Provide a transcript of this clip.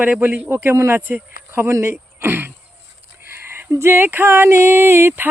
করে বলি ও কেমন আছে খবর নেই। যেখানে।